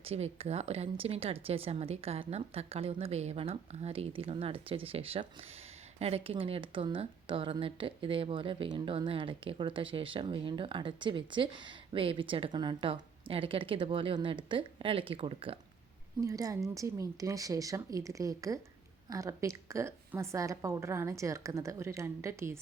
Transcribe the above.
വെക്കുക. ഒരു 5 മിനിറ്റ് അടച്ച് വെച്ചാൽ മതി. കാരണം തക്കാളി ഒന്ന് വേവണം. ആ രീതിയിലൊന്ന് അടച്ച് വെച്ച ശേഷം ഇടയ്ക്ക് ഇങ്ങനെ എടുത്തൊന്ന് തുറന്നിട്ട് ഇതേപോലെ വീണ്ടും ഒന്ന് ഇളക്കി കൊടുത്ത ശേഷം വീണ്ടും അടച്ച് വെച്ച് വേവിച്ചെടുക്കണം കേട്ടോ. ഇടയ്ക്കിടയ്ക്ക് ഇതുപോലെ ഒന്ന് എടുത്ത് ഇളക്കി കൊടുക്കുക. ഇനി ഒരു 5 മിനിറ്റിന് ശേഷം ഇതിലേക്ക് അറബിക് മസാല പൗഡറാണ് ചേർക്കുന്നത്. ഒരു 2 ടീസ്പൂൺ.